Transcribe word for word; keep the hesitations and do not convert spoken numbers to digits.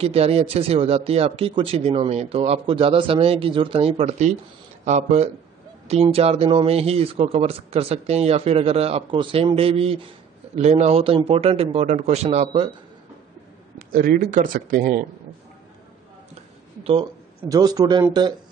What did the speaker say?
की तैयारी अच्छे से हो जाती है आपकी कुछ ही दिनों में। तो आपको ज़्यादा समय की ज़रूरत नहीं पड़ती, आप तीन चार दिनों में ही इसको कवर कर सकते हैं, या फिर अगर आपको सेम डे भी लेना हो तो important important question आप रीड कर सकते हैं। तो जो स्टूडेंट।